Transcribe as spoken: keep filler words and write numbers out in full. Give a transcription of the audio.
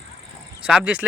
साप दिसले.